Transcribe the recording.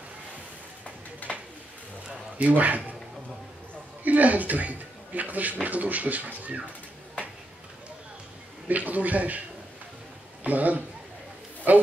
يوحد إلا أهل التوحيد. ما يقدروش ناس واحد اخرين، ما يقدرولهاش الغالب.